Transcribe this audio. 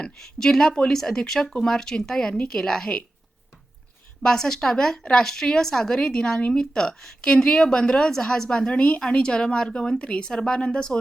जिल्हा पोलीस अधीक्षक कुमार चिंता यांनी केलं आहे. 62व्या राष्ट्रीय सागरी दिनानिमित्त केंद्रीय बंदर, जहाजबांधणी आणि जलमार्ग मंत्री सर्बानंद.